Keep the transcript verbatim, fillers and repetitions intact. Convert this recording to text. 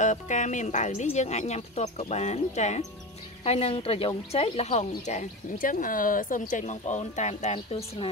ផ្កាមេអំបៅនេះយើងអាចញ៉ាំផ្ទាប់ក៏បានចា ហើយនឹងត្រយងចេកល្ហុងចា។ អញ្ចឹងសូមចេញបងប្អូនតាមដានទស្សនា។